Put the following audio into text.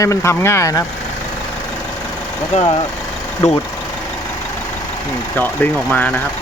ให้มันทำง่ายนะครับ แล้วก็ดูด นี่เจาะดึงออกมานะครับ